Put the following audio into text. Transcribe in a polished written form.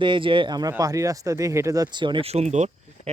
যে আমরা পাহাড়ি রাস্তা দিয়ে হেঁটে যাচ্ছি, অনেক সুন্দর।